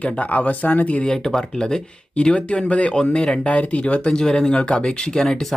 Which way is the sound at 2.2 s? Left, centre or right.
Left.